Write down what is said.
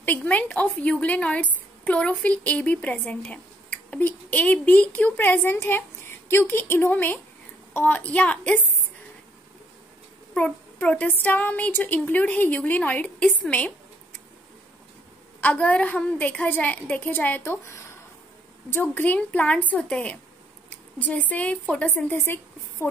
Pigment of euglenoids chlorophyll A भी present है। अभी ए बी क्यों प्रेजेंट है? क्योंकि इन्हों और या इस प्रोटिस्टा में जो इंक्लूड है यूग्लिनॉइड, इसमें अगर हम देखे जाए तो जो ग्रीन प्लांट्स होते हैं, जैसे फोटोसिंथेसिस।